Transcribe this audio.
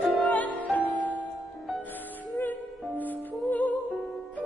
Fünf.